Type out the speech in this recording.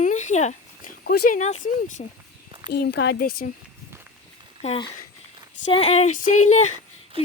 Ya. Kuzey, nasılsın, mısın? İyiyim kardeşim. Ha. Sen şeyle.